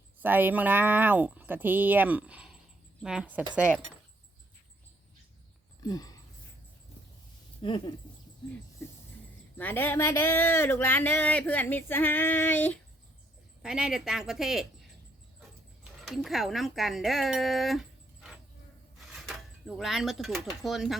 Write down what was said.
ใส่มะนาว กระเทียม มาแซ่บๆ มาเด้อ มาเด้อ ลูกหลานเด้อ เพื่อนมิตรสหาย ภายในและต่างประเทศ กินข้าวนำกันเด้อ ลูกหลานหมดทุกผู้ทุกคนทั้ง